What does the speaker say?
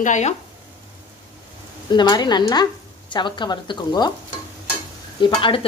வெங்காயம் இந்த மாதிரி நல்லா சவக்க வறுத்துக்கோங்க. இப்போ அடுத்து.